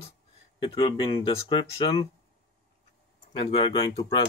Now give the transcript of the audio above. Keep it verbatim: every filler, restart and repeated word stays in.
It will be in the description, and we are going to press.